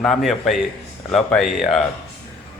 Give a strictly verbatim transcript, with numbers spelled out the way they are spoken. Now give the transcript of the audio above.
น้ำเนี่ยไปแล้วไปเอ่อ